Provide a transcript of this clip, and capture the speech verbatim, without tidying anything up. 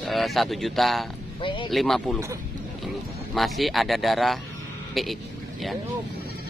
Satu juta lima puluh. Ini masih ada darah P X ya.